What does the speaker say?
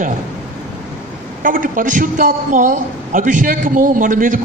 కాబట్టి పరిశుద్ధాత్మ అభిషేకము మన మీద.